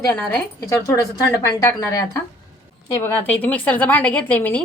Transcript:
देणार आहे. याच्यावर थोडंसं थंड पाणी टाकणार आहे आता. हे बघा, आता इथे मिक्सरचं भांडं घेतलंय मी.